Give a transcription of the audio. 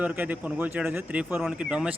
వరకు అయితే కొనుగోలు చేయడం జరిగింది. 341కి డొమెస్టిక్.